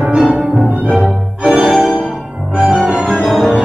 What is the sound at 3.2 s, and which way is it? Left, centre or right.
Music, centre.